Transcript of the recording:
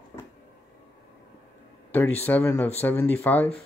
37 of 75.